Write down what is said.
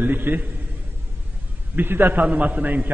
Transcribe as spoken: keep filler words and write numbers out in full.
Belli ki bizi de tanımasına imkan.